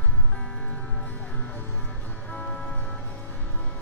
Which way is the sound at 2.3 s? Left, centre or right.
Left.